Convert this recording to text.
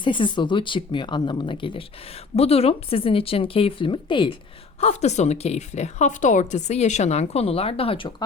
Sesi soluğu çıkmıyor anlamına gelir. Bu durum sizin için keyifli mi? Değil. Hafta sonu keyifli. Hafta ortası yaşanan konular daha çok